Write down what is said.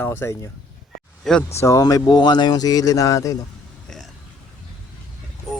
Ako sa inyo. Yun, so may bunga na yung sili natin, no? Ayan.